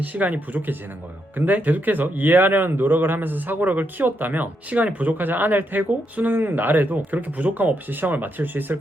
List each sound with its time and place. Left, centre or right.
0.0 s a man's voice: right